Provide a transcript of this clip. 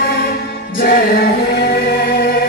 जय हे।